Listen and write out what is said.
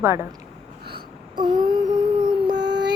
പാട്. Oh my.